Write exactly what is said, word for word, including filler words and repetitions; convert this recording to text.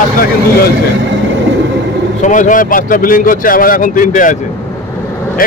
পাঁচটা কিন্তু জ্বলছে, সময় সময় পাঁচটা বিলিং করছে, আবার এখন তিনটে আছে।